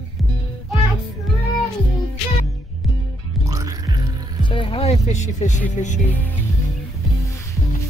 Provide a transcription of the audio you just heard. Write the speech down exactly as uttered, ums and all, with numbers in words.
That's really good. Say hi, fishy, fishy, fishy.